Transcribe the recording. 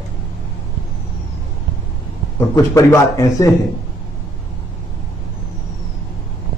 और कुछ परिवार ऐसे हैं।